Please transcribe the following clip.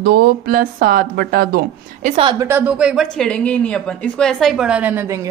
2 plus 7/2। इस 7/2 को एक बार छेड़ेंगे ही नहीं अपन, इसको ऐसा ही पड़ा रहने देंगे।